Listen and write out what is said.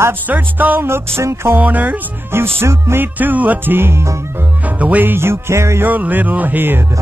I've searched all nooks and corners, you suit me to a T. The way you carry your little head.